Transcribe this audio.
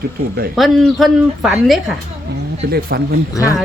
จุดธูปได้ เพิ่นฝันเด้ค่ะ อ๋อเป็นเลขฝันเพิ่น ค่ะ